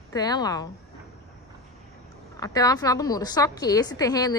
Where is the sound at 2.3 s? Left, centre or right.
Centre.